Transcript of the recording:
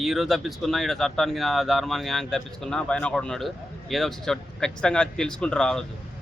ఈ రోజు తప్పించుకున్నా, ఇక్కడ చట్టానికి ధర్మానికి న్యాయానికి తప్పించుకున్నా పైన ఒకడు ఉన్నాడు, ఏదో ఒక శిక్ష ఖచ్చితంగా తెలుసుకుంటారు ఆ రోజు.